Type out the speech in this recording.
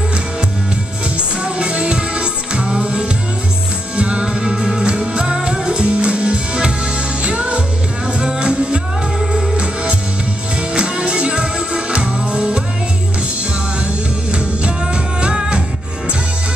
So please call this number. You'll never know, and you'll always wonder. Take